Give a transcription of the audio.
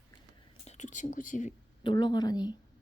저쪽 친구 집 놀러 가라니.